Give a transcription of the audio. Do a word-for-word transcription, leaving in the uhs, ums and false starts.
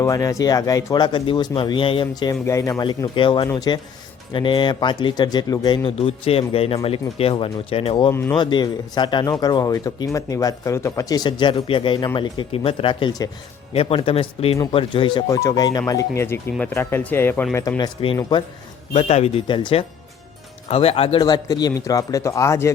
કરવાના છે. આ ગાય થોડાક જ દિવસમાં વિયાય એમ છે એમ ગાયના માલિકનું કહેવાનું છે અને પાંચ લીટર જેટલું ગાયનું દૂધ છે એમ ગાયના માલિકનું કહેવાનું છે. અને ઓમ ન દે, સાટા ન કરવા હોય તો કિંમતની વાત કરું તો પચીસ હજાર રૂપિયા ગાયના માલિકે કિંમત રાખેલ છે. એ પણ તમે સ્ક્રીન ઉપર જોઈ શકો છો. ગાયના માલિકની હજી કિંમત રાખેલ છે એ પણ મેં તમને સ્ક્રીન ઉપર બતાવી દીધેલ છે. હવે આગળ વાત કરીએ મિત્રો આપણે તો આ જે.